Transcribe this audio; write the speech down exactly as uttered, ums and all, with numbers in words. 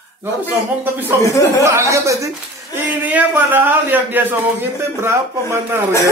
Nggak sombong tapi sombong banget aja. Ini ya padahal yang dia sombongin teh berapa mana harganya?